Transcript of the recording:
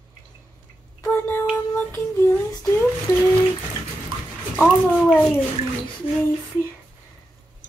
But now I'm looking really stupid. All the way it makes me feel.